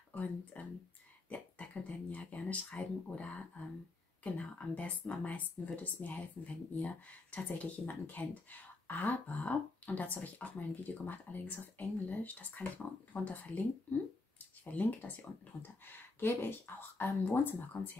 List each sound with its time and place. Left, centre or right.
0.1 s a woman's voice: centre
14.6 s speech: centre